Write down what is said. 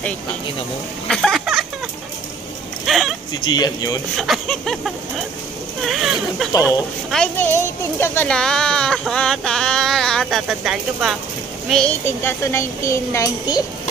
30. Tangina mo. Si Gian yun. Tangina to. Ay, may 18 ka pala. Tatandaan ko pa. May 18 ka, so 1990?